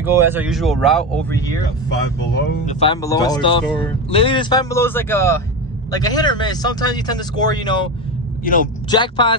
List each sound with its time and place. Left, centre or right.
0.0 s speech: centre
2.6 s speech: centre
8.5 s speech: left
8.9 s speech: centre